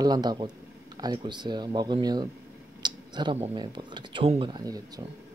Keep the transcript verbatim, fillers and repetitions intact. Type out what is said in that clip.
말란다고 알고 있어요. 먹으면 사람 몸에 뭐 그렇게 좋은 건 아니겠죠.